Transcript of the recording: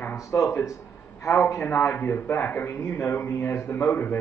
Kind of stuff. It's how can I give back? I mean, you know me as the motivator.